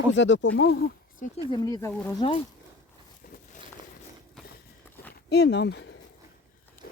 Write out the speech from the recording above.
За допомогу, святій землі за урожай. І нам.